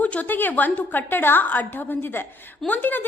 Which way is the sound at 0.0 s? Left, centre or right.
Centre.